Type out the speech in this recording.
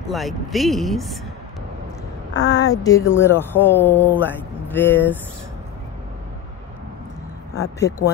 Like these, I dig a little hole like this. I pick one.